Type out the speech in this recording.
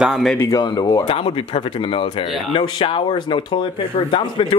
Dom may be going to war. Dom would be perfect in the military. Yeah. No showers, no toilet paper. Dom's been doing